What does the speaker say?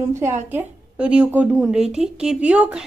Room से आके रियो को ढूंढ रही थी कि रियो।